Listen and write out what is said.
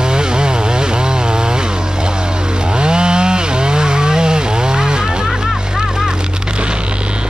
(no speech)